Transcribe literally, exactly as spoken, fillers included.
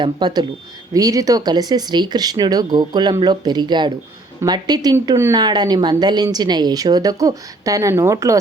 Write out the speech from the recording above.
దంపతులు. వీరితో కలిసి శ్రీకృష్ణుడు గోకులంలో పెరిగాడు. మట్టి తింటున్నాడని మందలించిన యశోదకు తన నోట్లో.